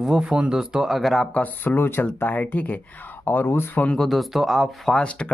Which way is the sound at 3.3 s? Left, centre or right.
Left.